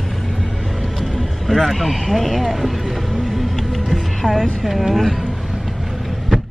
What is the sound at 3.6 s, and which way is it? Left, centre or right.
Music, centre.